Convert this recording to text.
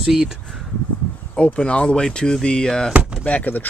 Seat open all the way to the back of the